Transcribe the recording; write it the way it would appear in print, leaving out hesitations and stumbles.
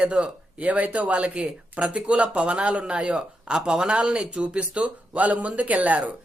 ఏవైతే వాళ్ళకి ప్రతికూల పవనాలున్నాయో ఆ పవనాలని చూపిస్తూ వాళ్ళు ముందుకెళ్లారు.